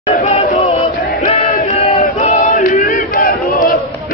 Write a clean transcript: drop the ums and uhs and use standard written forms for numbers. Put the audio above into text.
Erdoğan, Recep Tayyip Erdoğan.